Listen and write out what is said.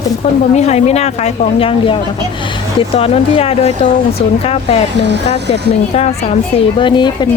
เป็นคนบ่มีไฮไม่น่าขายของอย่างเดียวนะคะ ติดต่อนนทิยาโดยตรง 0981971934 เบอร์นี้เป็น